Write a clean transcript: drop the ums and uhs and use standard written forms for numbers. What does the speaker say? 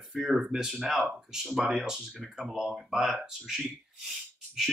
Fear of missing out because somebody else is going to come along and buy it. So she